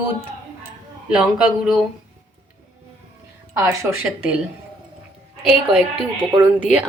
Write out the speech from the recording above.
লঙ্কা গুঁড়ো আর সর্ষের তেল, এই কয়েকটি উপকরণ দিয়ে।